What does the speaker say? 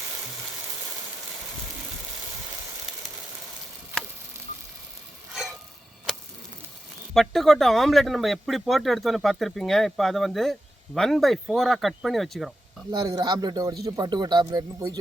Pattukkottai omelette நம்ம எப்படி போட்டு எடுத்தோன்னு பார்த்துருப்பீங்க. இப்போ அதை வந்து 1/4 கட் பண்ணி வச்சுக்கிறோம். நல்லா இருக்கிற ஆம்லேட்டை உடச்சிட்டு பட்டுக்கோட்டை ஆம்லேட்னு போய்.